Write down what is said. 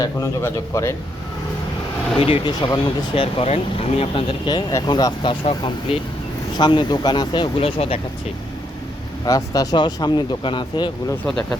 এখনও যোগাযোগ করেন, ভিডিওটি সবার মধ্যে শেয়ার করেন। আমি আপনাদেরকে এখন রাস্তা সহ কমপ্লিট, সামনে দোকান আছে ওগুলো সহ দেখাচ্ছি। রাস্তা সহ সামনে দোকান আছে ওগুলো সহ দেখাচ্ছি।